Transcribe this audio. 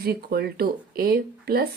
Equal to A plus.